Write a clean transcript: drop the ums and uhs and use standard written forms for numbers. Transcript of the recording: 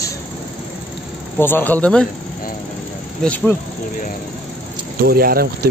Bozor qildimi? Nechi pul? 4,5. 4,5 qildi.